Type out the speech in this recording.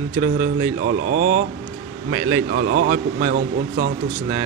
ជ្រើសរើសលេខល្អល្អម៉ាក់លេខល្អល្អឲ្យពុកម៉ែបងប្អូនផ្សងទស្សនា។